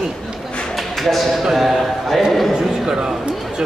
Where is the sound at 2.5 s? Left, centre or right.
Centre.